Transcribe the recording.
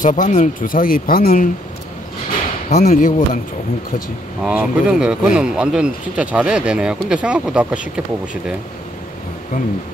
주사 바늘, 주사기 바늘 이거보다는 조금 크지. 아, 그 정도요. 그거는 완전 진짜 잘해야 되네요. 근데 생각보다 아까 쉽게 뽑으시대. 그건.